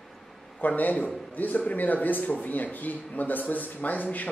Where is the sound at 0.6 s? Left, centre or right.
Left.